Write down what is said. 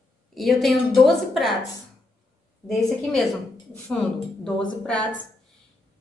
E eu tenho 12 pratos. Desse aqui mesmo, o fundo, 12 pratos.